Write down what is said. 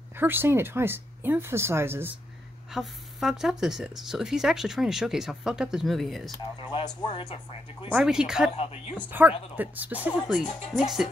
Her saying it twice emphasizes how fucked up this is. So if he's actually trying to showcase how fucked up this movie is, Now their last words are frantically why would he cut a part that specifically makes it